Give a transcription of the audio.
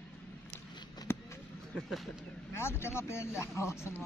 میں تو چنگا پہن لیا۔